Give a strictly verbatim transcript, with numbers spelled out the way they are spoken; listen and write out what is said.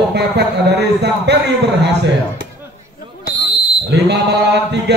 Mepet dari Sang Peri berhasil. Lima melawan tiga.